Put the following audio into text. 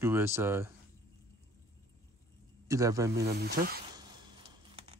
Is 11 millimeter.